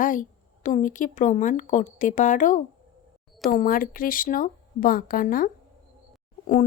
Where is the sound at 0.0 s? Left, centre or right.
Left.